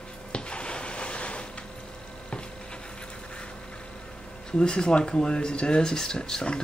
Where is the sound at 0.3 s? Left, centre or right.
Left.